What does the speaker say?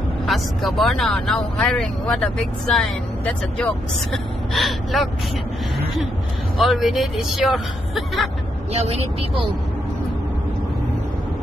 Husqvarna now hiring. What a big sign. That's a joke. Look. All we need is your. Yeah, we need people.